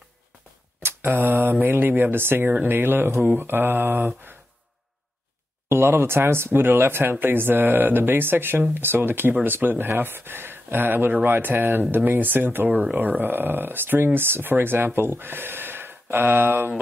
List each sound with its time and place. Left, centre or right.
0.8 s speech: right
2.5 s speech: right
5.7 s speech: right